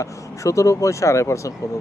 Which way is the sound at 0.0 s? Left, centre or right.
Left.